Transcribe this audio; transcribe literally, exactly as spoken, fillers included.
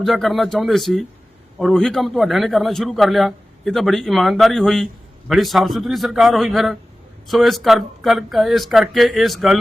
قبضہ کرنا چاہندے سی اور اوہی کم تہاڈیاں نے کرنا شروع کر لیا۔ ایہہ تاں بڑی ایمانداری ہوئی، بڑی صاف ستھری سرکار ہوئی فیر۔ سو اس کر کر- اس کر کے اس گل۔